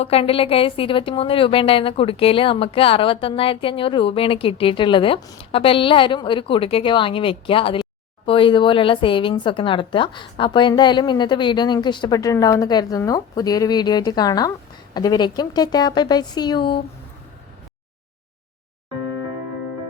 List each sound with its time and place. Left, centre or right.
0.0 s a woman's voice: left